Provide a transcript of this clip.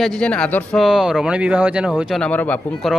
ଆଜି ଯେନ୍ ଆଦର୍ଶ ରମଣୀ ବିବାହ ଯେନ୍ ହଉଛନ୍ ଆମର ବାପୁଙ୍କର।